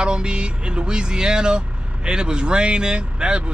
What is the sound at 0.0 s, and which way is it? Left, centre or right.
Speech, right.